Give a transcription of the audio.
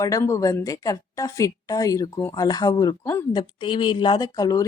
உடம்பு வந்து கரெக்டாக ஃபிட்டாக இருக்கும், அழகாகவும் இருக்கும். இந்த தேவையில்லாத கலோரி.